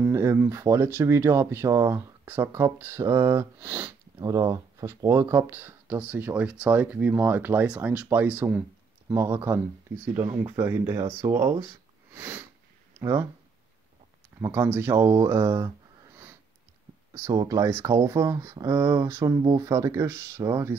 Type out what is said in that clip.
Im vorletzten Video habe ich ja gesagt gehabt oder versprochen gehabt, dass ich euch zeige, wie man eine Gleiseinspeisung machen kann. Die sieht dann ungefähr hinterher so aus. Ja. Man kann sich auch so Gleis kaufen, schon wo fertig ist. Ja, die